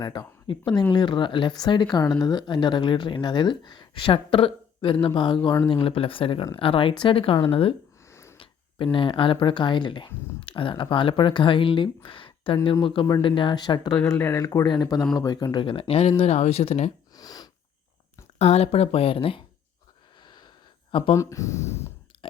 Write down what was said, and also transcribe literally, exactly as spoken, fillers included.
കേട്ടോ. ഇപ്പം നിങ്ങൾ ഈ ലെഫ്റ്റ് സൈഡിൽ കാണുന്നത് അതിന്റെ റെഗുലേറ്റർ, അതായത് ഷട്ടർ വരുന്ന ഭാഗമാണ് നിങ്ങളിപ്പോൾ ലെഫ്റ്റ് സൈഡിൽ കാണുന്നത്. ആ റൈറ്റ് സൈഡിൽ കാണുന്നത് പിന്നെ ആലപ്പുഴ കായലില്ലേ, അതാണ്. അപ്പോൾ ആലപ്പുഴ കായലിന്റെയും തണ്ണീർമുക്കം ബണ്ടിന്റെ ആ ഷട്ടറുകളുടെ ഇടയിൽ കൂടെയാണ് ഇപ്പോൾ നമ്മൾ പോയിക്കൊണ്ടിരിക്കുന്നത്. ഞാൻ ഇന്നൊരു ആവശ്യത്തിന് ആലപ്പുഴ പോയായിരുന്നേ. അപ്പം.